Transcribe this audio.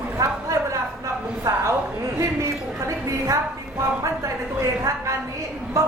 ครับได้เวลาสำหรับหนุ่มสาวที่มีบุคลิกดีครับ มีความมั่นใจในตัวเองฮะงานนี้ต้อง